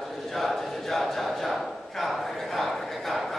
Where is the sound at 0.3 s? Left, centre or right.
Centre.